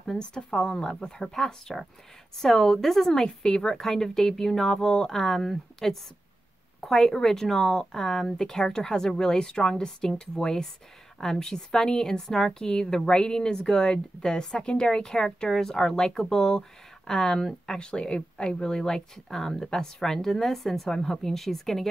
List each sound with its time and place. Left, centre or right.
0.0 s a woman's voice: centre
17.7 s a woman's voice: centre